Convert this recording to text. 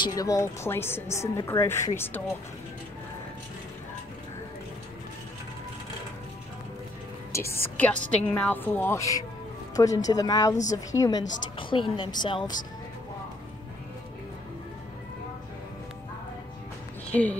Of all places in the grocery store. Disgusting mouthwash put into the mouths of humans to clean themselves.